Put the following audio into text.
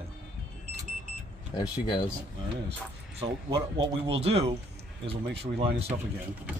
There she goes. There it is. So what we will do is we'll make sure we line this up again.